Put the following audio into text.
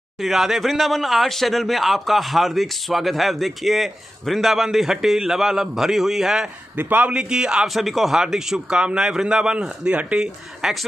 Shri Radhe. Vrindavan art channel में आपका हार्दिक स्वागत है। देखिए वृंदावन दी हट्टी लबालब भरी हुई है। दीपावली की आप सभी को हार्दिक शुभकामनाएं। वृंदावन दी हट्टी।